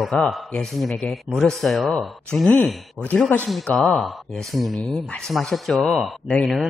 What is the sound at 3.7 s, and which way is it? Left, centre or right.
Speech, centre.